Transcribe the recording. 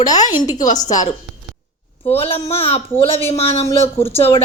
కూడా ఇంటికి వస్తారు. పోలమ్మ ఆ పూల విమానంలో కూర్చోవడం.